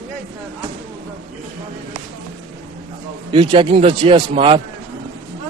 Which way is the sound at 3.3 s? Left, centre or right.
Centre.